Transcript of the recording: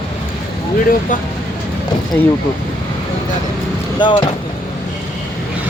Video का? YouTube. लावा लागतो.